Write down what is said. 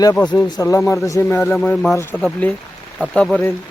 पासून सल्ला मार्गदर्शन मिळाल्यामुळे महाराष्ट्रात आपले आतापर्यंत.